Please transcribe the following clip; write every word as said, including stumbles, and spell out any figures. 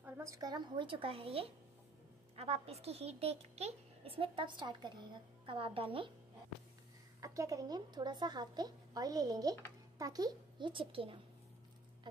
Almost गर्म हो ही चुका है ये। अब आप इसकी हीट देख के इसमें तब स्टार्ट करिएगा कबाब डालने। अब क्या करेंगे, हम थोड़ा सा हाथ पे ऑयल ले लेंगे ताकि ये चिपके ना।